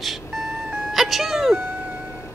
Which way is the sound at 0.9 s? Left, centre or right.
Centre.